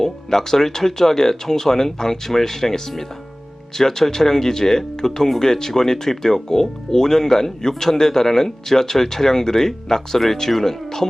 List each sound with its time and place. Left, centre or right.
0.0 s speech: centre